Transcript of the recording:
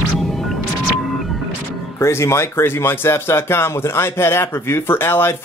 Crazy Mike, CrazyMikesApps.com with an iPad app review for Allied